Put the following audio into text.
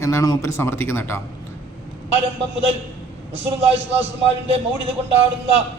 എന്നാണ് മൂപ്പര് സമർത്ഥിക്കുന്നത് കേട്ടോ. ആരംഭം മുതൽ റസൂലുള്ളാഹി സ്വല്ലല്ലാഹു അലൈഹി വസല്ലമയുടെ മൗലിദ് കൊണ്ടാടുന്ന.